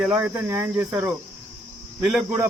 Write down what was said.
ఎలా అయితే న్యాయం చేశారో వీళ్ళకి కూడా.